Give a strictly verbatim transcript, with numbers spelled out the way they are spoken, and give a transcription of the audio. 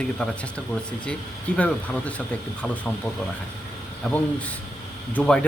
থেকে তারা চেষ্টা করেছে যে কীভাবে ভারতের সাথে একটি ভালো সম্পর্ক রাখা এবং জো বাইডেন।